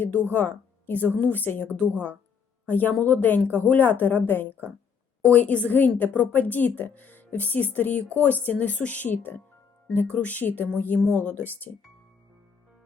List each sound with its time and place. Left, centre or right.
0.0 s speech: left
5.3 s speech: left